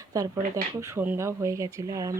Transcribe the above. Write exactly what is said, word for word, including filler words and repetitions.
তারপরে দেখো সন্ধ্যাও হয়ে গেছিলো আর।